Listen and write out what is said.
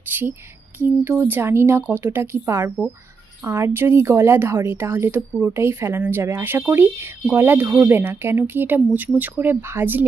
কিন্তু জানি না কতটা কি পারবো। আর যদি গলা ধরে তাহলে তো পুরোটাই ফেলানো যাবে। আশা করি গলা ধরবে না, কেন কি এটা মুচমুচ করে ভাজলে।